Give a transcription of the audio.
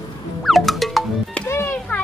พี่ลีค่ะ